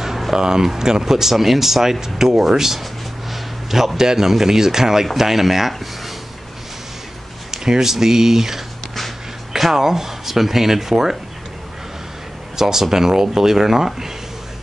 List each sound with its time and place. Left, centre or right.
0.3 s a man's voice: centre
7.5 s speech: centre
12.5 s speech: centre